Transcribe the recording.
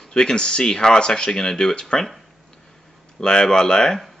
So we can see how it's actually going to do its print, layer by layer.